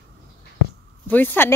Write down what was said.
Vui sat.